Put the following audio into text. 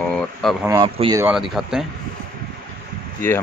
और अब हम आपको ये वाला दिखाते हैं। ये।